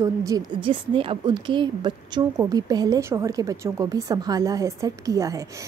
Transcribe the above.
जिसने अब उनके बच्चों को भी, पहले शौहर के बच्चों को भी संभाला है, सेट किया है।